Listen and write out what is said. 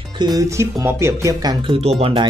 คือที่ผมมาเปรียบเทียบกันคือตัว Bondi.